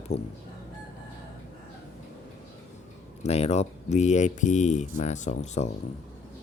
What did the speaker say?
ผม ในรอบ VIP มา 22